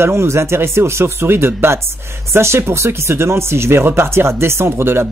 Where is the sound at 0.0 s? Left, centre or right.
Right.